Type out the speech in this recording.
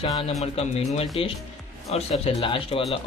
4 number का manual test और सबसे लास्ट वाला।